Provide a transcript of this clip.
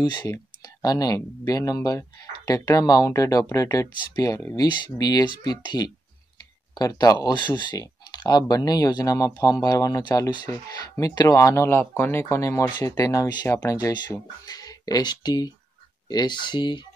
છે અને 2 number tractor mounted operated sprayer 20 બીએચપીથી કરતાં ઓછું છે. આ બંને યોજનામાં ફોર્મ ભરવાનું ચાલુ છે. મિત્રો, આનો લાભ કોને કોને મળશે તેના વિશે આપણે જોઈશું. ST, SC.